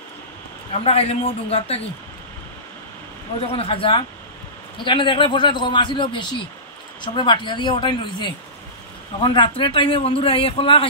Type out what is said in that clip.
আমরা খাইলাম ও ডুঙ্গার থাকি। ও যখন খাজা, এখানে দেখলে প্রসাদ কম আসিল বেশি, সবরে বাটিয়া দিয়ে ওটাই রইছে। এখন রাত্রের টাইমে বন্ধুরা এই কলা খাই।